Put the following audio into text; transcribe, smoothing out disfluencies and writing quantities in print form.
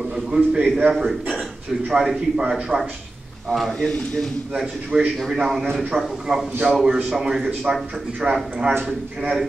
A good faith effort to try to keep our trucks in that situation. Every now and then a truck will come up from Delaware somewhere and get stuck in traffic in Hartford, Connecticut.